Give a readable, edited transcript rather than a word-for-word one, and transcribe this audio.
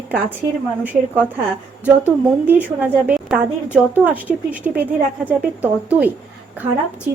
কাছের মানুষের কথা যত মন দিয়ে শোনা যাবে, তাদের যত আষ্টে পৃষ্ঠে বেঁধে রাখা যাবে, ততই খারাপ।